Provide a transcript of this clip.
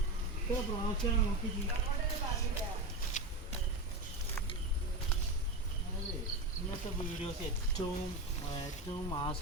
എത്ര പ്രാവശ്യമാണ് നോക്കി. ഇന്നത്തെ വീഡിയോസ് ഏറ്റവും ഏറ്റവും.